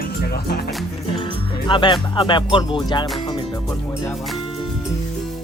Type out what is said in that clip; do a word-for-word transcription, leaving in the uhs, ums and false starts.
เอาแบบเอาแบบคนบูจักนะคอมเมนต์แบบคนบูจักว่า